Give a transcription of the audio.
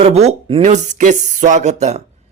ಪ್ರಭು ನ್ಯೂಸ್ಗೆ ಸ್ವಾಗತ.